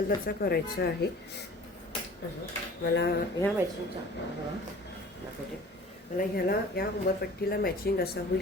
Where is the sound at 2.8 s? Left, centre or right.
Left.